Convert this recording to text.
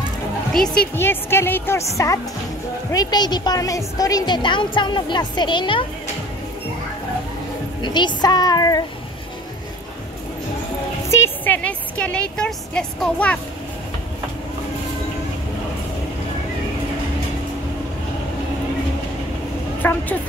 This is the escalator sat Ripley department store in the downtown of La Serena. These are Thyssen escalators. Let's go up. From